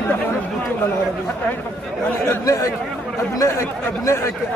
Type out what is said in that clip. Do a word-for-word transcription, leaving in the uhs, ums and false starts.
البطولة العربية، يعني ابنائك ابنائك ابنائك.